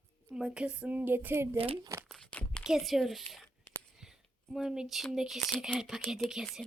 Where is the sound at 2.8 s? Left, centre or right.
Centre.